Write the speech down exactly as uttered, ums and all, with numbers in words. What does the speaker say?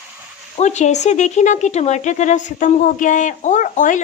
और जैसे देखिए ना कि टमाटर का रस ख़त्म हो गया है और ऑयल।